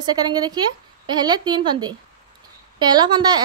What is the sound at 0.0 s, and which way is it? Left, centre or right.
Speech, centre.